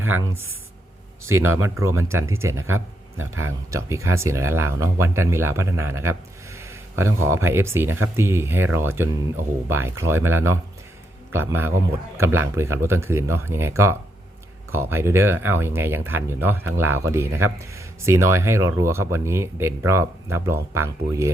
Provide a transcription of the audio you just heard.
ทาง สี่น้อยมัดรวมวันจันทร์ที่ 7 นะครับแนวทางเจาะพิฆาตสี่น้อยและลาวเนาะวันจันทร์มีลาวพัฒนานะครับ ก็ต้องขออภัย FC นะครับที่ให้รอจนโอ้โหบ่ายคล้อยมาแล้วเนาะ กลับมาก็หมดกำลังไปขับรถกลางคืนเนาะยังไงก็ ขออภัยด้วยเด้ออ้าวยังไงยังทันอยู่เนาะทั้งลาวก็ดีนะครับสีน้อยให้รัวๆครับวันนี้เด่นรอบรับรองปังปูเย